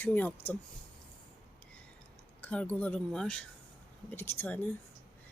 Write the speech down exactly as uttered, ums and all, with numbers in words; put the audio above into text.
Yaptım. Kargolarım var. Bir iki tane.